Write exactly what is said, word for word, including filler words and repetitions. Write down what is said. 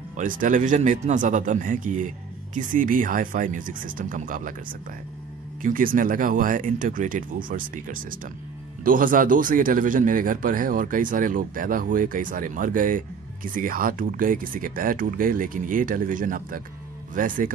और इस टेलीविज़न में इतना ज़्यादा दम है कि ये किसी भी hi fi music system का मुकाबला कर सकता है, क्योंकि इसमें लगा हुआ है integrated woofer speaker system. दो हज़ार दो से ये टेलीविज़न मेरे घर पर है और कई सारे लोग पैदा हुए, कई सारे मर गए, किसी के हाथ टूट गए, किसी के पैर टूट गए, लेकिन ये टेलीविज़न अब तक वैसे का।